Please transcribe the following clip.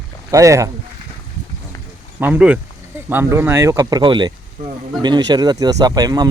काय आहे हा? मामडूळ. मामडूळ नाही हो, कप्पर खावले. बिनविषारी जातीचा साप आहे.